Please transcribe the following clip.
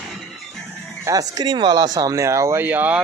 Ice cream वाला सामने आया हुआ है यार।